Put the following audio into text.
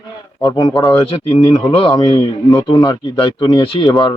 অর্পণ করা হয়েছে। 3 দিন হলো আমি নতুন আর কি দায়িত্ব নিয়েছি। এবার।